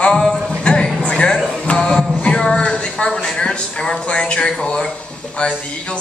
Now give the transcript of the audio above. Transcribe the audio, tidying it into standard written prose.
Hey, again, we are the Carbonators, and we're playing Cherry Cola by the Eagles.